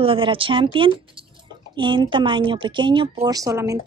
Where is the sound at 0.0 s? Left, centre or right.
Centre.